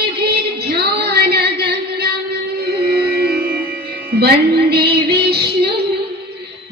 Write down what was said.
ध्यानगम्यं वन्दे विष्णुं।